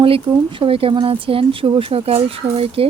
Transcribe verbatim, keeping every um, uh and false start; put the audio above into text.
আলাইকুম, সবাই কেমন আছেন? শুভ সকাল সবাইকে।